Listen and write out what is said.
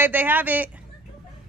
They have it.